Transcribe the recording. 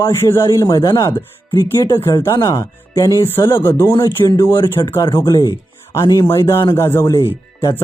शेजारील मैदानात क्रिकेट खेळताना त्याने सलग दोन चेंडूवर षटकार ठोकले आणि मैदान गाजवले. त्याचा.